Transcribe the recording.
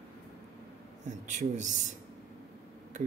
And choose.